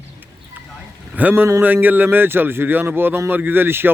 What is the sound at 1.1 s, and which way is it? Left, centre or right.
Speech, right.